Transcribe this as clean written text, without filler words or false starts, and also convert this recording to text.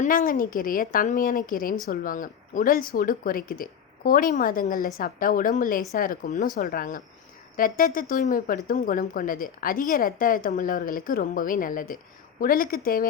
பொன்னாங்கண்ணி கீரையை தன்மையான கீரைன்னு சொல்லுவாங்க. உடல் சூடு குறைக்குது. கோடை மாதங்களில் சாப்பிட்டா உடம்பு லேசாக இருக்கும்னு சொல்கிறாங்க. ரத்தத்தை தூய்மைப்படுத்தும் குணம் கொண்டது. அதிக ரத்த அழுத்தம் உள்ளவர்களுக்கு ரொம்பவே நல்லது. உடலுக்கு தேவையான.